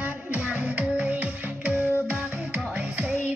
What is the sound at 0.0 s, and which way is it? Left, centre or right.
Music, right.